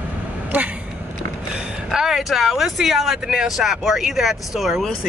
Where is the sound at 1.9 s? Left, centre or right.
Centre.